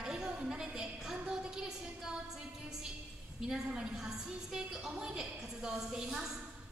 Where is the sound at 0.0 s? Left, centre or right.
Centre.